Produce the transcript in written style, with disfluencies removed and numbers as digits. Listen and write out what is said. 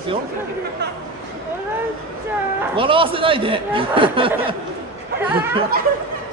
よ。笑わせないで。